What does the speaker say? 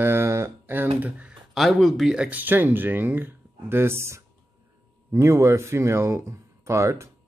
And I will be exchanging this newer female part.